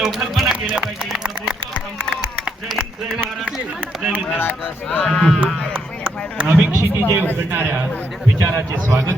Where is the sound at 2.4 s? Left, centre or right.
Centre.